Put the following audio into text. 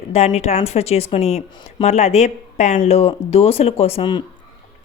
దాన్ని ట్రాన్స్ఫర్ చేసుకొని మరలా అదే ప్యాన్లో దోశల కోసం.